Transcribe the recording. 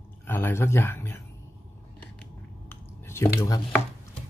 อะไรสักอย่างเนี่ย ชิมดูครับ